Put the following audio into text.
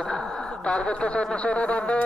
Target ke sana.